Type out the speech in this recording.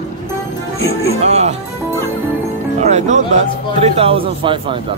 All right, not bad. 3,500.